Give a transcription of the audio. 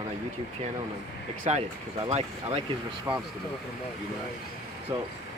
our YouTube channel, and I'm excited because I like his response to me. You know? So.